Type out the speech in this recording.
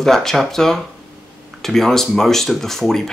That chapter. To be honest, most of the 40